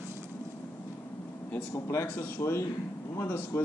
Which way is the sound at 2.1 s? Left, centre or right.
Left.